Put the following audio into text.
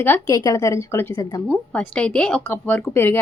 Cake ఎలా తయారు చేసుకోవాలో చూసేద్దాము. ఫస్ట్ అయితే ఒక కప్ వరకు పెరుగు.